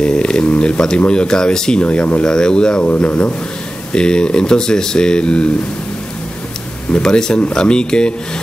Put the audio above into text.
En el patrimonio de cada vecino, digamos, la deuda o no, ¿no? Entonces, me parece a mí que